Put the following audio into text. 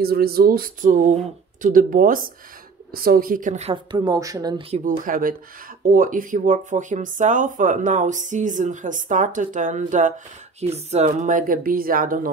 Results to the boss, so he can have promotion, and he will have it. Or if he work for himself, now season has started and he's mega busy, I don't know.